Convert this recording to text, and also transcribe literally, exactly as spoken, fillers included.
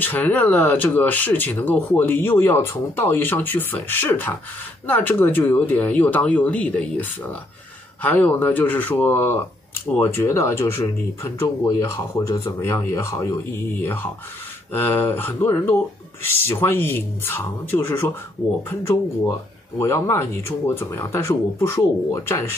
承认了这个事情能够获利，又要从道义上去粉饰它，那这个就有点又当又立的意思了。还有呢，就是说，我觉得就是你喷中国也好，或者怎么样也好，有意义也好，呃，很多人都喜欢隐藏，就是说我喷中国，我要骂你中国怎么样，但是我不说我战。